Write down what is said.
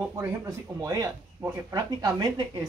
Por ejemplo, así como ella, porque prácticamente.